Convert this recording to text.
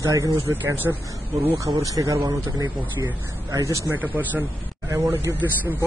Diagnosed with cancer और वो खबर उसके घर वालों तक नहीं पहुंची है। I just met a person. I want to give this.